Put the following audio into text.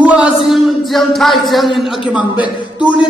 A zing ciang thai ciangin a kimang bek. Tuni